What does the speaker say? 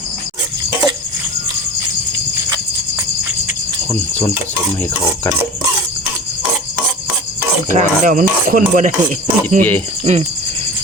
คนส่วนผสมให้เข้ากัน ข้างแล้วมันคนบ่ได้ สิเปีย อืม